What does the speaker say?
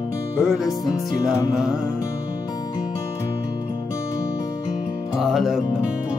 Perlas ng silangan, alab ng